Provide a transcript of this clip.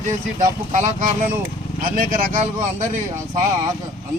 చేసి డప్పు కళాకారులను అనేక రకాలుగా అందరినీ.